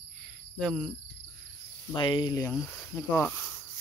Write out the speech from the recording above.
เริ่ม ใบเหลืองแล้วก็